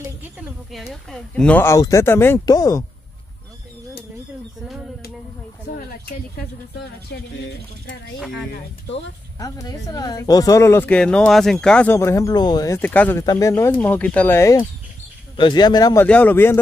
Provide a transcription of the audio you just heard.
Quítelo porque ya vio que yo... No, a usted también, todo. Solo la Cheli, casi que solo la Cheli viene a encontrar ahí a las 2. Ah, pero eso lo... O solo los que no hacen caso, por ejemplo, en este caso que están viendo, es mejor quitarla a ellas. Pero si ya miramos al diablo viendo.